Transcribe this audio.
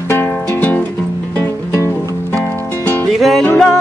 Libélula.